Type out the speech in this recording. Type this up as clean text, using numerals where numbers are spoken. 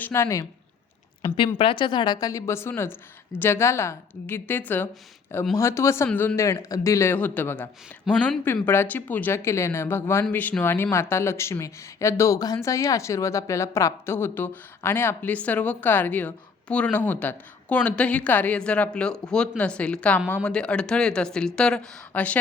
कृष्णाने पिंपळाच्या झाडाखाली बसूनच जगाला गीतेचं महत्त्व समजून दिलं होतं बघा. म्हणून पिंपळाची पूजा केल्यानं भगवान विष्णू आणि माता लक्ष्मी या दोघांचाही आशीर्वाद आपल्याला प्राप्त होतो आणि आपली सर्व कार्य पूर्ण होतात. कोणतंही कार्य जर आपलं होत नसेल, कामामध्ये अडथळे येत असतील तर अशा.